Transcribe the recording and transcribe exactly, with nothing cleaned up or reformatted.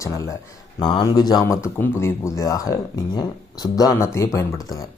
பிரச்சனை இல்லை. நான்கு ஜாமத்துக்கும் புதிய புதிதாக நீங்கள் சுத்த அன்னத்தையே பயன்படுத்துங்க.